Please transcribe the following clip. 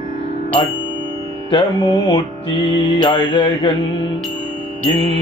Attamurthy Azhagan.